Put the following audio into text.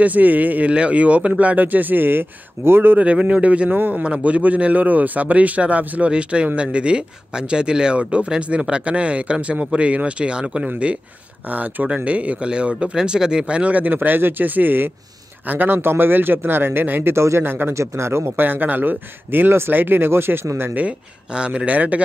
వచ్చేసి ఈ open plot వచ్చేసి గూడూరు రెవెన్యూ డివిజను మన బుజబుజ నెల్లూరు సబ్ రిజిస్ట్రార్ ఆఫీస్లో రిజిస్టర్ అయి ఉందండి. ఇది పంచాయతీ లేఅవుట్. ఫ్రెండ్స్, దీని ప్రక్కనే విక్రమసింహపురి యూనివర్సిటీ ఆనుకొని ఉంది. చూడండి ఈ యొక్క లేఅవుట్. ఫ్రెండ్స్, ఇక దీని ఫైనల్గా దీని ప్రైస్ వచ్చేసి అంకణం 90,000 చెప్తున్నారండి. 90,000 అంకణం చెప్తున్నారు, 30 అంకణాలు. దీనిలో స్లైట్లీ నెగోషియేషన్ ఉందండి. మీరు డైరెక్ట్గా.